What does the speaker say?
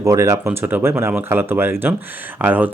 বরের আপন ছোট ভাই, মানে আমার খালাতো ভাই একজন। আর হচ্ছে।